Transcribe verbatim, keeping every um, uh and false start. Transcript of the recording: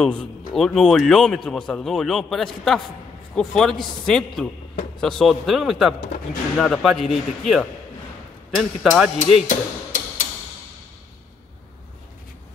No olhômetro, moçada, no olhômetro parece que tá, ficou fora de centro essa solda. Tá vendo como é que tá inclinada para a direita aqui, ó? Tá vendo que tá à direita?